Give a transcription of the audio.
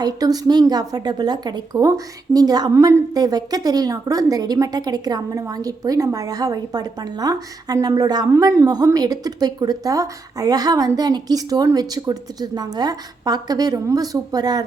ஐட்டம்ஸுமே இங்கே அஃபோர்டபுளாக கிடைக்கும். நீங்கள் அம்மன் வைக்க தெரியலனா கூட இந்த ரெடிமேடாக கிடைக்கிற அம்மனை வாங்கிட்டு போய் நம்ம அழகாக வழிபாடு பண்ணலாம். அண்ட் நம்மளோட அம்மன் முகம் எடுத்துகிட்டு போய் கொடுத்தா அழகாக வந்து அன்றைக்கி ஸ்டோன் வச்சு கொடுத்துட்டு இருந்தாங்க. பார்க்கவே ரொம்ப சூப்பராக.